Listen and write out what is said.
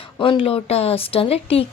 ಒಂದು ಲೋಟ ಅಷ್ಟು, ಅಂದರೆ ಟೀ.